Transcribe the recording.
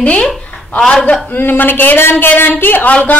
ఇది మనకి ఏదానికి ఆల్కహాల్.